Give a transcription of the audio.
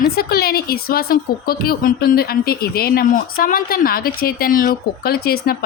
మనసుకు లేని విశ్వాసం కుక్కకి ఉంటుంది అంటే ఇదేనేమో. సమంత నాగ చైతన్యలు కుక్కలు చేసిన.